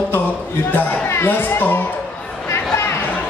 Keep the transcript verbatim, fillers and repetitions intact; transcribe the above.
Talk, you die. Let's talk.